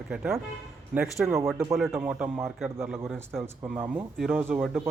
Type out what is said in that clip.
Market. Next ఇంకా Vaddupalli tomato market ధరల గురించి తెలుసుకుందాము. ఈరోజు వడ్డుపల్లి.